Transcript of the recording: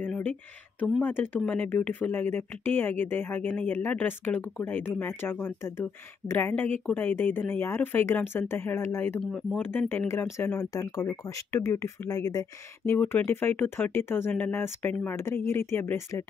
ನೋಡಿ, ತುಂಬ ಅಂದರೆ ತುಂಬಾ ಬ್ಯೂಟಿಫುಲ್ ಆಗಿದೆ, ಪ್ರಿಟಿ ಆಗಿದೆ. ಹಾಗೆಯೇ ಎಲ್ಲ ಡ್ರೆಸ್ಗಳಿಗೂ ಕೂಡ ಇದು ಮ್ಯಾಚ್ ಆಗುವಂಥದ್ದು, ಗ್ರ್ಯಾಂಡಾಗಿ ಕೂಡ ಇದೆ. ಇದನ್ನು ಯಾರು 5 ಗ್ರಾಮ್ಸ್ ಅಂತ ಹೇಳಲ್ಲ, ಇದು more than 10 grams ಏನೋ ಅಂತ ಅನ್ಕೋಬೇಕು, ಅಷ್ಟು ಬ್ಯೂಟಿಫುಲ್ ಆಗಿದೆ. ನೀವು 25,000 to 30,000 spend ಮಾಡಿದ್ರೆ ಈ ರೀತಿಯ ಬ್ರೇಸ್ಲೆಟ್.